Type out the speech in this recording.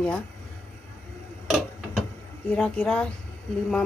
Ya, kira-kira 5